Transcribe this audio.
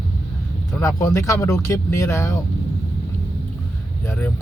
สำหรับคนที่เข้ามาดูคลิปนี้แล้ว อย่าลืม